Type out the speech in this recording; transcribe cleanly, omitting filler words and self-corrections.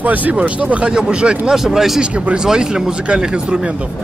Спасибо. Что бы хотел пожелать нашим российским производителям музыкальных инструментов?